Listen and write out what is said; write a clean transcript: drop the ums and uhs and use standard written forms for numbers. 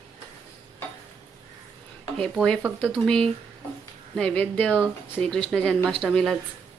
हे पोहे फक्त तुम्ही नैवेद्य श्रीकृष्ण जन्माष्टमीलाच.